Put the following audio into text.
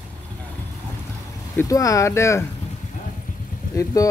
Itu ada. Itu.